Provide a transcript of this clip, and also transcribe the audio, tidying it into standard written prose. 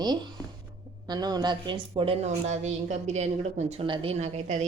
అన్నం ఉండాలి ఫ్రెండ్స్, పొడన్నం ఉండాలి, ఇంకా బిర్యానీ కూడా కొంచెం ఉన్నది. నాకైతే అది.